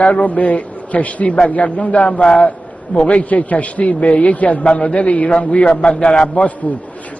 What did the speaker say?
رو به کشتی برگردوندم و موقعی که کشتی به یکی از بنادر ایران، گویا بندر عباس بود.